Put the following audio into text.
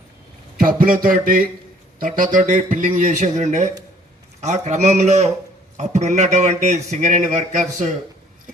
టబ్బులతోటి తట్టతోటి pilling చేసేది ఉండే. ఆ క్రమంలో అప్పుడు ఉన్నటువంటి సింగరేణి వర్కర్స్.